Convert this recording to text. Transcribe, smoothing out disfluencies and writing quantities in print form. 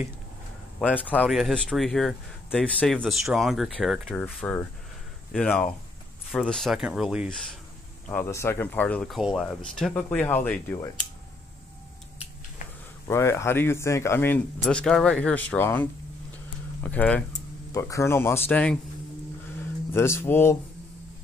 Last Cloudia history here, they've saved the stronger character for, you know, for the second release, the second part of the collab. Is typically how they do it. Right? How do you think? I mean, this guy right here is strong, okay? But Colonel Mustang, this fool,